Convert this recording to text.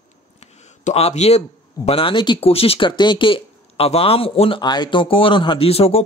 तो आप ये बनाने की कोशिश करते हैं कि अवाम उन आयतों को और उन हदीसों को।